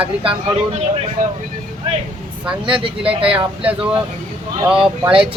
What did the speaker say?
नागरिकांकडून सांगण्यात देखील आहे, काही आपल्याजवळ पाळ्याची.